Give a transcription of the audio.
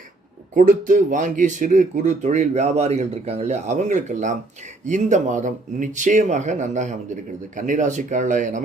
கொடுத்து வாங்கி சிறு குறு தொழில் வியாபாரிகள் இருக்காங்க இல்லையா, அவங்களுக்கெல்லாம் இந்த மாதம் நிச்சயமாக நன்றாக அமைந்திருக்கிறது. கன்னிராசிக்காரர்களாய.